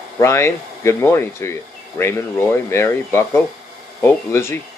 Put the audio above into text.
Brian, good morning to you. Raymond, Roy, Mary, Buckle, Hope, Lizzie.